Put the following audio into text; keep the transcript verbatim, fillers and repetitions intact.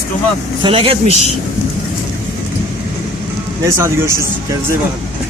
Duman. Felaketmiş. Neyse hadi görüşürüz. Kendinize iyi bakın.